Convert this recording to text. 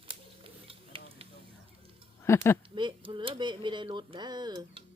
เบะเพนเหลือเบะไม่ได้ลดเด้อ